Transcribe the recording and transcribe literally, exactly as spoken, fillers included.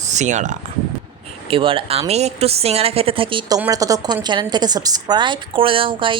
সিঙ্গারা। এবার আমি একটু সিঙ্গারা খেতে থাকি, তোমরা ততক্ষণ চ্যানেলটাকে সাবস্ক্রাইব করে দাও গাইস।